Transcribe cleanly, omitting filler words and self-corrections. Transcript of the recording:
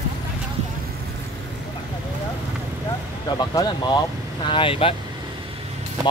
Rồi bật tới là 1, 2, 3.